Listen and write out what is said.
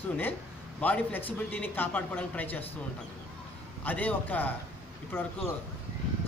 Body ఫ్లెక్సిబిలిటీని కాపాడుకోవడానికి try చేస్తూ ఉంటాను. అదే ఒక ఇప్పటివరకు.